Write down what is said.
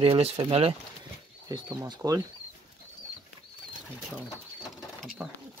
Ele sunt femele, restul mascoli. Aici au apa.